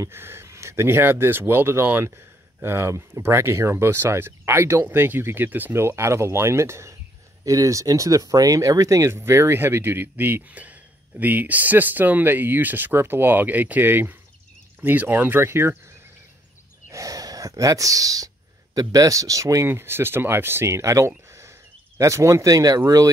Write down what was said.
Then you have this welded on bracket here on both sides. I don't think you could get this mill out of alignment. It is into the frame. Everything is very heavy duty. The system that you use to square up the log, aka these arms right here, that's the best swing system I've seen. That's one thing that really